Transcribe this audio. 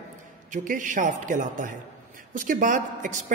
जो कि शाफ्ट कहलाता है। उसके बाद।